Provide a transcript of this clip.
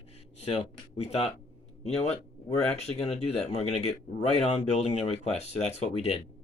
So we thought, you know what, we're actually going to do that, and we're going to get right on building the request. So that's what we did.